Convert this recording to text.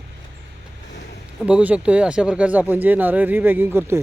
बघू शकतोय, अशा प्रकारचं आपण जे नारळ रिबॅगिंग करतोय.